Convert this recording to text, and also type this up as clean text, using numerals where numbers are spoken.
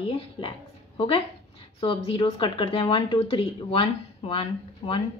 ये लैक्स हो गए। सो अब जीरोस कट करते हैं, 1 2 3 1 1 1।